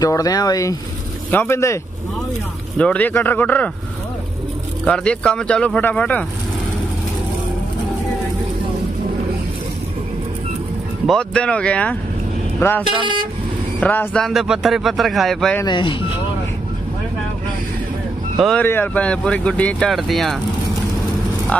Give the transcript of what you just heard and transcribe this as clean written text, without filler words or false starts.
जोड़ते हैं भाई, क्यों पिंदे? जोड़ दिए कटर कुटर कर दिए काम चालू फटाफट। बहुत दिन हो गए हैं राजस्थान के पत्थर ही पत्थर खाए पए ने। और यार पूरी गुड्डियां झाड़तियां।